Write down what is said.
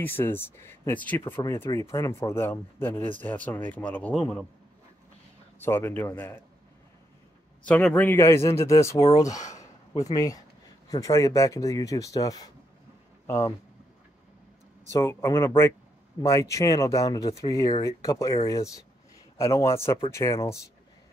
Pieces, and it's cheaper for me to 3D print them for them than it is to have somebody make them out of aluminum. So I've been doing that. So I'm going to bring you guys into this world with me. I'm going to try to get back into the YouTube stuff. So I'm going to break my channel down into three couple areas. I don't want separate channels.